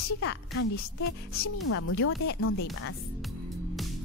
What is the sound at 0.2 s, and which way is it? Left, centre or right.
A woman's voice, left.